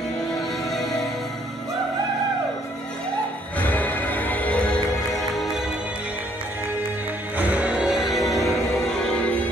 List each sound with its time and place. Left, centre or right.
0.7 s music: centre
3.5 s music: centre
5.1 s music: centre
7.3 s music: centre